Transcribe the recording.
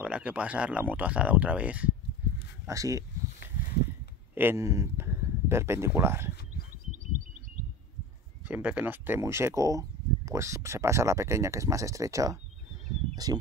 Habrá que pasar la motoazada otra vez, así en perpendicular. Siempre que no esté muy seco, pues se pasa la pequeña, que es más estrecha, así un